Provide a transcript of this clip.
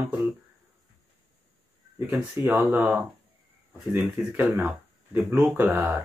You can see all the in physical map, the blue color.